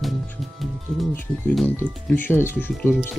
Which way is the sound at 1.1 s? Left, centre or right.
Left.